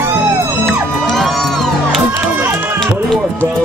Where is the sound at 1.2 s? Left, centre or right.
Centre.